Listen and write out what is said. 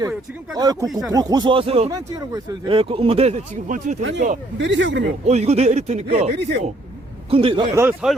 지금까지 하고 계시잖아요. 고소하세요. 그만 찍으라고 했어요. 제가. 예, 네, 지금 그만 찍을 테니까. 아니, 내리세요 그러면. 이거 내릴 테니까. 예, 내리세요. 근데 나 살.